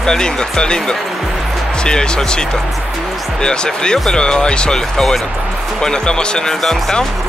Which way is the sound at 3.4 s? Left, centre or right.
Centre.